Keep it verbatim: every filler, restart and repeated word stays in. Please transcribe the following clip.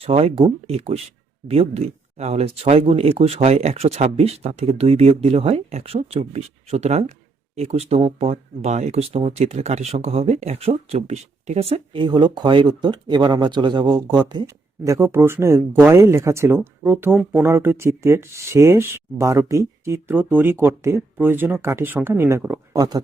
ছয় গুণ একুশ বিয়োগ দুই, তাহলে ছয় গুণ একুশ হয় একশো ছাব্বিশ, তার থেকে দুই বিয়োগ দিলে হয় একশো চব্বিশ। সুতরাং একুশতম পদ বা একুশতম চিত্রের কাঠির সংখ্যা হবে একশো চব্বিশ। ঠিক আছে, এই হলো ক্ষয়ের উত্তর। এবার আমরা চলে যাব গতে। দেখো, প্রশ্নে গয়ে লেখা ছিল প্রথম পনেরোটি চিত্রের শেষ বারোটি চিত্র তৈরি করতে প্রয়োজনীয় কাঠির সংখ্যা নির্ণয় করো। অর্থাৎ।